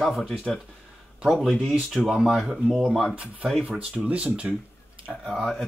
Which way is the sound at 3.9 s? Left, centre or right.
Right.